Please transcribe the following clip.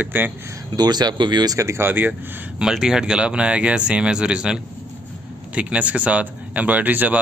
सकते हैं। दूर से आपको व्यू इसका दिखा दिया। मल्टी हेड गला बनाया गया है same as original thickness के साथ। एम्ब्रॉयडरी जब।